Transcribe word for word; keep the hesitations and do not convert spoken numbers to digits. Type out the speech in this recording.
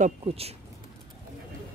सब कुछ।